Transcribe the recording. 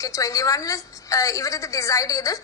21-ല് ഇവരിത് ഡിസൈഡ് ചെയ്ത്.